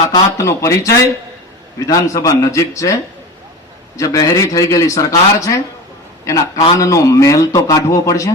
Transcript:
તાકાતનો પરિચય વિધાનસભા નજીક છે, જે બહેરી થઈ ગયેલી સરકાર છે એના કાનનો મેલ તો કાઢવો પડશે.